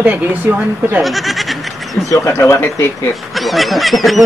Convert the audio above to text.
Day, giisyuhan ko day. Isyo ka kay wa kay ticket.